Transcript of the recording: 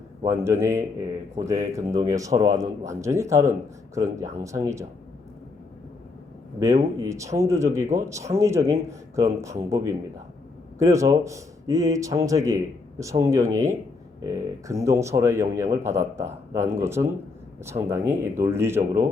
완전히 고대 근동의 설화와는 완전히 다른 그런 양상이죠. 매우 이 창조적이고 창의적인 그런 방법입니다. 그래서 이 창세기 성경이 근동 설화의 영향을 받았다라는 것은 상당히 논리적으로.